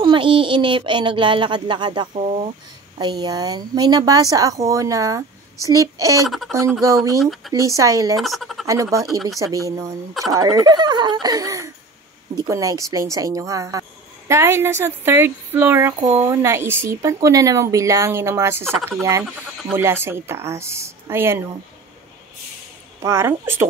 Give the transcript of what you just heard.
Maiinip ay naglalakad-lakad ako. Ayan. May nabasa ako na sleep egg ongoing, please silence. Ano bang ibig sabihin nun? Char. Hindi ko na-explain sa inyo ha. Dahil nasa third floor ako, naisipan ko na namang bilangin ang mga sasakyan mula sa itaas. Ayan o. Parang gusto